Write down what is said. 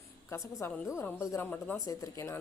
கசகசா வந்து ஒரு 50 கிராம் மட்டும் தான் சேர்த்துருக்கேன் நான்.